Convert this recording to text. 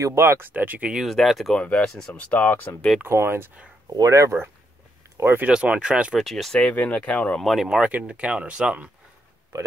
Few bucks that you could use that to go invest in some stocks and bitcoins or whatever. Or if you just want to transfer it to your saving account or a money market account or something. But